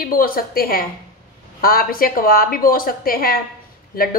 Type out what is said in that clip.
बोल सकते हैं, आप इसे कबाब भी बोल सकते हैं, लड्डू।